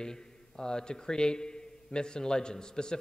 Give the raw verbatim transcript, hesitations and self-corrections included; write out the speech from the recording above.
Uh, to create myths and legends, specifically.